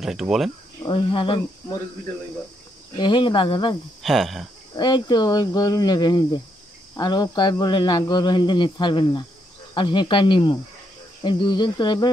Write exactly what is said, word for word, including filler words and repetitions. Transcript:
একটু বলেন। ওই হারা এহেন বাজা বাজে। হ্যাঁ হ্যাঁ। এই তো ওই গরু নেবে হিন্দে, আর ও কয় বলে না গরু হিন্দে নিতে পারবেন না, আর হেঁকা নিমো। এই দুইজন তোরা।